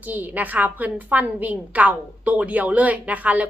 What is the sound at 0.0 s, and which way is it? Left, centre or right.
A woman's voice, right.